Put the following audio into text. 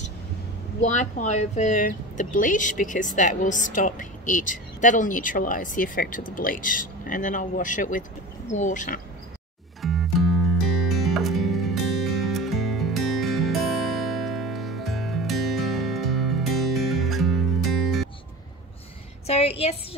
Wipe over the bleach because that will stop it, that'll neutralize the effect of the bleach, and then I'll wash it with water. So yesterday